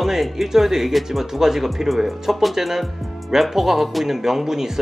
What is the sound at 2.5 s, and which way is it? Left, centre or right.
Speech, centre.